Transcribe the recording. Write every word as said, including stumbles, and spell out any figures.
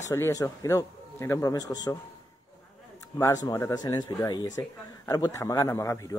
চলি আছোঁ। কিন্তু একদম প্ৰমিছ কৰিছোঁ, মাৰ্চ মাহত এটা চেলেঞ্জ ভিডিঅ' আহি আছে আৰু বহুত ধামাকা ধামাকা ভিডিঅ'।